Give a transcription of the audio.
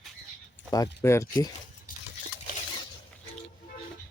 পাকবে আর কি।